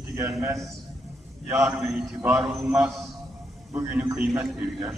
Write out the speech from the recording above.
Gelmez, yarına itibar olmaz, bugünü kıymet bilirler.